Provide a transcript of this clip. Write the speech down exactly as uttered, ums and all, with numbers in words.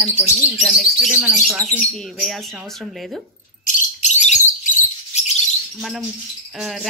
అనుకోండి, ఇంకా next day మనం క్రాసింగ్కి వేయాల్సిన అవసరం లేదు. మనం.